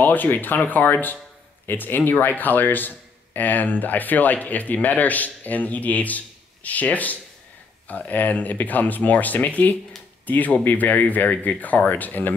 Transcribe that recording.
Draws you a ton of cards. It's in the right colors, and I feel like if the meta in EDH shifts and it becomes more Simic-y, these will be very, very good cards in the